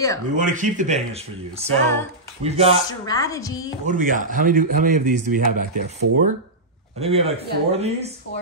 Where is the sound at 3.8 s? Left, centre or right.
Right.